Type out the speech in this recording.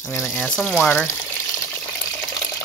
I'm going to add some water.